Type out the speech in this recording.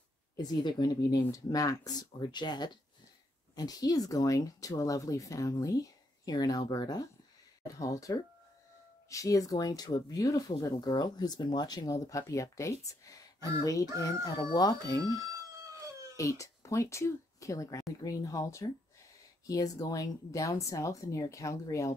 Is either going to be named Max or Jed, and he is going to a lovely family here in Alberta. Halter. She is going to a beautiful little girl who's been watching all the puppy updates and weighed in at a whopping 8.2 kilograms. The green halter. He is going down south near Calgary, Alberta.